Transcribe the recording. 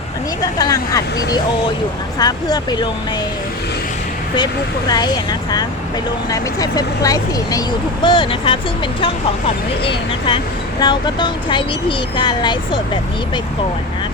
อันนี้ก็กำลังอัดวิดีโออยู่นะคะ เพื่อไปลงใน Facebook Live อะนะคะ ไปลงในไม่ใช่ Facebook Live สิใน YouTuber นะคะ ซึ่งเป็นช่องของสอนนุ้ยเองนะคะ เราก็ต้องใช้วิธีการไลฟ์สดแบบนี้ไปก่อนนะ